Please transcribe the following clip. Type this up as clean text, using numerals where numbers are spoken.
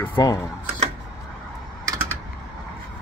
Farms.